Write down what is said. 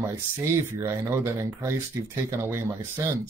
My Savior. I know that in Christ you've taken away my sins.